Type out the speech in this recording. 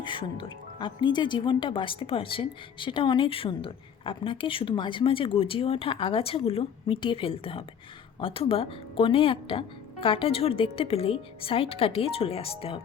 সুন্দর। আপনি যে জীবনটা বাঁচতে পারছেন সেটা অনেক সুন্দর। আপনাকে শুধু মাঝে মাঝে গজিয়ে ওঠা আগাছাগুলো মিটিয়ে ফেলতে হবে, অথবা কোণে একটা কাটা ঝোড় দেখতে পেলেই সাইড কাটিয়ে চলে আসতে হবে।